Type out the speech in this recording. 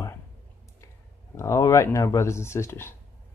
All right now, brothers and sisters.